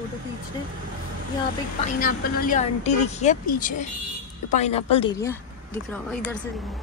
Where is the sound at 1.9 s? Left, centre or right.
Left.